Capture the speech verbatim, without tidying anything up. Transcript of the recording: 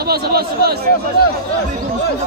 Boss, boss, boss.